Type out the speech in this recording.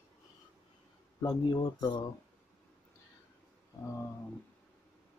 Plug your